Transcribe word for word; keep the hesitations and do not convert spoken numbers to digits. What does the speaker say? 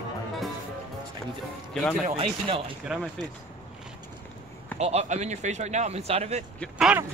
I need to, I need to Get out of my know. I need to know. Get out of my face. Oh, I'm in your face right now. I'm inside of it. Get out of